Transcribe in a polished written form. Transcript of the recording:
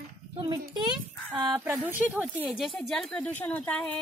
तो मिट्टी प्रदूषित होती है, जैसे जल प्रदूषण होता है।